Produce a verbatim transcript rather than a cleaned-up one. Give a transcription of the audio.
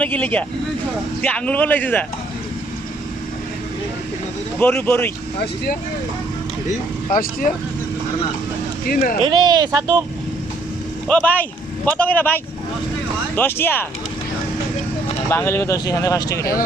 কি লিখা তুই আঙ্গুল বলাইছিস যা বরু বরুই। আসতিয়া আসতিয়া কি না? এই রে সাতু, ও ভাই, কত করে ভাই? দশ টিয়া। বাঙালি দশ টিয়া, পাঁচ টাকা।